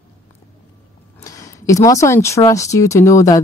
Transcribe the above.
It must also interest you to know that